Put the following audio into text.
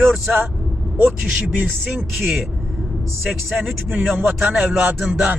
O kişi bilsin ki 83 milyon vatan evladından.